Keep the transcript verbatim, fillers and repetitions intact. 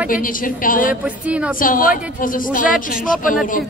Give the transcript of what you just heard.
Nie cierpiała Постійно cała підходять. Уже пішло понад пів.